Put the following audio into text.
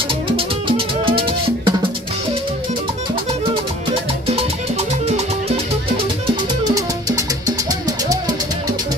(no speech)